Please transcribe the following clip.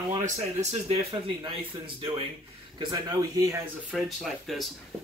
I want to say this is definitely Nathan's doing, because I know he has a fridge like this.